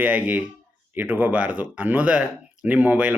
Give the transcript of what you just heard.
ಇಟ್ಕೋಬಾರ್ದು ಅನ್ನೋದು ನಿಮ್ಮ ಮೊಬೈಲ್.